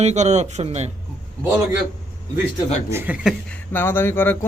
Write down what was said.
করার অপশন নেই। বলো লিস্টে থাকবো। দামাদামি করার।